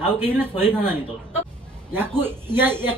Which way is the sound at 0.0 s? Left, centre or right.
Centre.